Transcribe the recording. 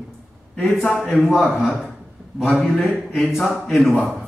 एचा एमवा घात भागिले एचा एनवा घात.